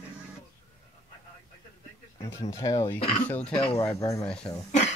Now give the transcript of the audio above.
You can still tell where I burned myself.